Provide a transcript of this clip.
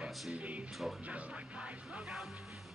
I see them talking about.